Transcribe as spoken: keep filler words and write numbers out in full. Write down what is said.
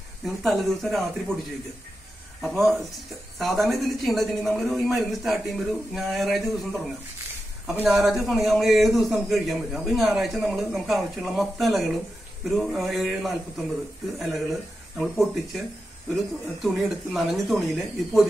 നിങ്ങൾ തലേദിവസം രാത്രി പൊട്ടിച്ച് വയ്ക്കുക. അപ്പോൾ സാധാരണ ഇതിൽ ചെയ്യേണ്ടത് വെച്ചിട്ടുണ്ടെങ്കിൽ നമ്മളൊരു ഈ മരുന്ന് സ്റ്റാർട്ട് ചെയ്യുമ്പോൾ ഒരു ഞായറാഴ്ച ദിവസം തുടങ്ങാം. അപ്പൊ ഞായറാഴ്ച തുടങ്ങി നമ്മൾ ഏഴ് ദിവസം നമുക്ക് കഴിക്കാൻ പറ്റും. അപ്പൊ ഞായറാഴ്ച നമ്മൾ നമുക്ക് ആവശ്യമുള്ള മൊത്തം ഇലകളും ഒരു ഏഴ് നാൽപ്പത്തൊമ്പത് ഇലകൾ നമ്മൾ പൊട്ടിച്ച് ഒരു തുണി എടുത്ത് നനഞ്ഞ തുണിയിൽ ഈ പൊതി.